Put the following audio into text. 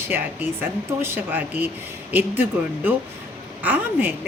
ಆಗಿ ಸಂತೋಷವಾಗಿ ಇದ್ದುಕೊಂಡು ಆಮೇಲೆ.